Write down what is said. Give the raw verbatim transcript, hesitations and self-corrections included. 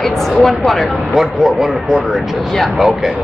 It's one quarter. One quarter, one and a quarter inches. Yeah. Okay.